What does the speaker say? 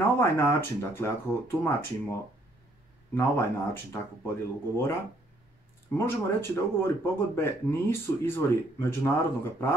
Na ovaj način, dakle, ako tumačimo na ovaj način takvu podjelu ugovora, možemo reći da ugovori pogodbe nisu izvori međunarodnog prava.